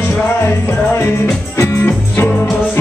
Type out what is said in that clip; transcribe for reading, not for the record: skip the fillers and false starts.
Right night.